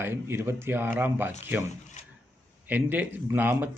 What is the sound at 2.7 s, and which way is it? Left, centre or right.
Speech, right.